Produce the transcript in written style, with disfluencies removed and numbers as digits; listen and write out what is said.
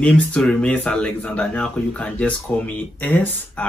Name still remains Alexander Nyarko. You can just call me SR.